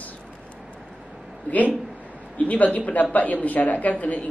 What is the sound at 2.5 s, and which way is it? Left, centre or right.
Speech, left.